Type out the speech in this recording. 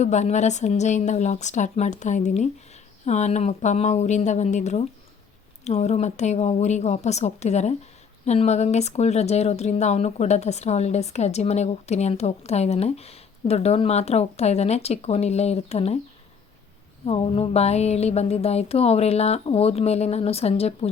ಭಾನುವಾರ ಸಂಜೆಯಿಂದ vlog start ಮಾಡ್ತಾ ಇದ್ದೀನಿ. ನಮ್ಮ ಅಪ್ಪ ಅಮ್ಮ ಊರಿಂದ ಬಂದಿದ್ದರು. ಅವರು ಮತ್ತೆ ಇವಾಗ ಊರಿಗೆ ವಾಪಸ್ ಹೋಗ್ತಿದ್ದಾರೆ. ನನ್ನ ಮಗನಿಗೆ ಸ್ಕೂಲ್ ರಜೆ ಇರೋದ್ರಿಂದ ಅವನು ಕೂಡ ದಸರಾ ಹಾಲಿಡೇಸ್ಗೆ ಅಜ್ಜಿ ಮನೆಗೆ ಹೋಗ್ತೀನಿ ಅಂತ ಹೋಗ್ತಾ ಇದ್ದಾನೆ. ದೊಡ್ಡವನು ಮಾತ್ರ ಹೋಗ್ತಾ ಇದ್ದಾನೆ, ಚಿಕ್ಕವನು ಇಲ್ಲೇ ಇರ್ತಾನೆ. ಅವನು ಬಾಯ್ ಹೇಳಿ ಬಂದಿದ್ದಾಯಿತು. ಅವರೆಲ್ಲ ಹೋದ್ಮೇಲೆ ನಾನು ಸಂಜೆ ಪೂಜೆ.